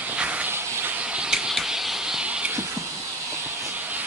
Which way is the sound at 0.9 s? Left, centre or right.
Centre.